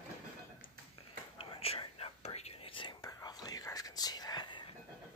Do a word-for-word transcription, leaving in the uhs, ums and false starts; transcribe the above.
I'm gonna try not break anything, but hopefully you guys can see that.